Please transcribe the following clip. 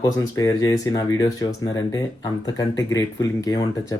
కోసం స్పేర్ చేసి నా వీడియోస్ చూస్తున్నారంటే అంతకంటే గ్రేట్ఫుల్ ఇంకేముంటుంది చెప్పండి.